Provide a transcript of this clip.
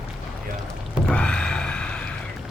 Yeah.